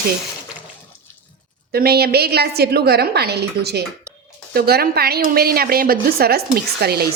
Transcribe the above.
છે. તો મેં અહીંયા 2 ગ્લાસ જેટલું ગરમ પાણી લીધું છે. તો ગરમ પાણી ઉમેરીને આપણે અહીંયા બધું સરસ મિક્સ કરી લઈશું.